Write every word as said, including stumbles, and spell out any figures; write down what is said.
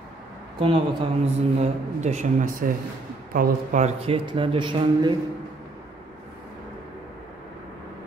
Qonaq otağımızın da döşəməsi palıd parketlə döşənilib.